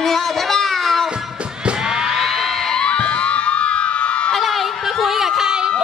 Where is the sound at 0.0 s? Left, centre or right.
Centre.